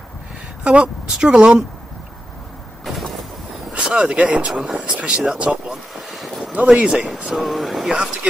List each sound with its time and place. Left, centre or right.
1.1 s speech: centre
2.8 s vehicle: centre
3.7 s speech: centre
6.5 s speech: right
7.2 s speech: centre
7.9 s speech: centre